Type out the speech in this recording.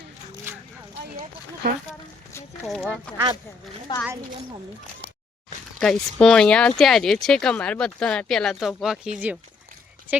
કઈ પોણિયા ત્યારે છે કે અમારે બધાના પેલા તો પોખી જ્યો. છે.